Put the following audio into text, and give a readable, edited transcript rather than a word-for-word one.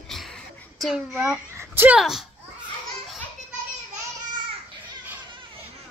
To round.